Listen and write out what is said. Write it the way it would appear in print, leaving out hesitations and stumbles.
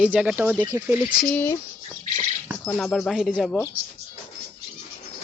এই জায়গাটাও দেখে ফেলেছি, এখন আবার বাইরে যাব।